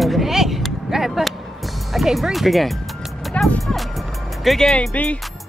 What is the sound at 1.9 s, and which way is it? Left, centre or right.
Speech, centre.